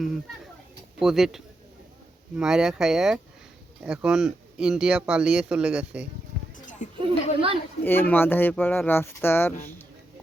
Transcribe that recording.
Project মাইরা খাইয়া এখন ইন্ডিয়া পালিয়ে চলে গেছে। এই মাধাইপাড়া রাস্তার।